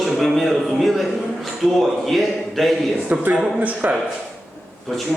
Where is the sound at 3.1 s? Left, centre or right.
Right.